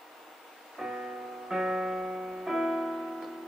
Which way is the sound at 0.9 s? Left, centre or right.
Right.